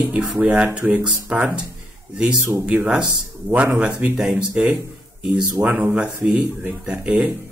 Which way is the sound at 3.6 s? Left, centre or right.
Centre.